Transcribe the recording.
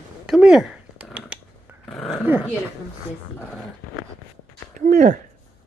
Come here. You get it from Sissy. Come here.